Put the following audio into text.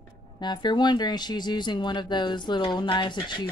Now, if you're wondering, she's using one of those little knives that you